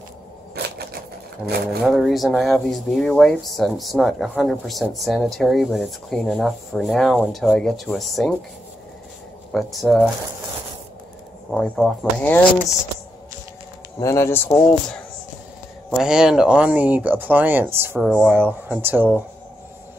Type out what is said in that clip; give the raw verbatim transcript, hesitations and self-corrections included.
And then another reason I have these baby wipes, and it's not a hundred percent sanitary, but it's clean enough for now until I get to a sink. But uh, wipe off my hands, and then I just hold my hand on the appliance for a while until